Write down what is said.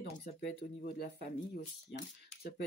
Donc ça peut être au niveau de la famille aussi, hein. Ça peut